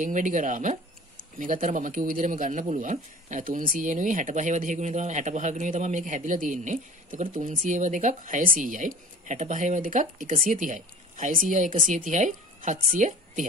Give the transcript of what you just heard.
වැඩි කරාම මේකත් අර මම කිව්ව විදිහටම ගන්න පුළුවන්. 300 නුයි 65 දෙකකුනේ තමයි 65 නුයි තමයි මේක හැදිලා තියෙන්නේ. එතකොට 300 දෙකක් 600යි, 65 දෙකක් 130යි. 600 130යි 730යි.